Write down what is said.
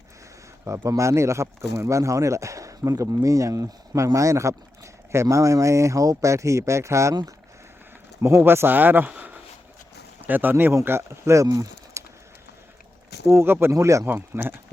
ก็ประมาณนี้แหละครับ ก็เหมือนบ้านเฮานี่แหละ มันก็บ่มีหยังมากมายนะครับ แค่มาใหม่ๆ เฮาแปลกตี้แปลกทาง บ่ฮู้ภาษาเนาะ แต่ต๋อนนี้ผมก็เริ่มอู้กับเปิ้นฮู้เรื่องพ่องนะฮะ